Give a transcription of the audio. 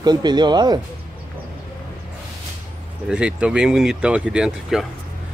Trocando pneu lá, né? Ele ajeitou bem bonitão aqui dentro, aqui, ó.